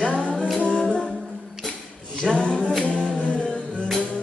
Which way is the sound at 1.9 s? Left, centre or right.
Left.